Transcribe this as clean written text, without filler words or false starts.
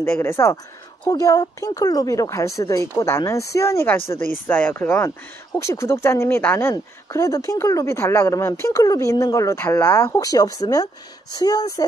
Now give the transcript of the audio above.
그래서 혹여 핑클루비로 갈 수도 있고 나는 수연이 갈 수도 있어요. 그건 혹시 구독자님이 나는 그래도 핑클루비 달라 그러면 핑클루비 있는 걸로 달라. 혹시 없으면 수연.